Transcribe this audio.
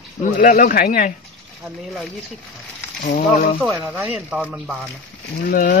แล้วขายไง อันนี้120ครับ อ๋อ ดอกมันสวยนะถ้าเห็นตอนมันบานนะ เหรอ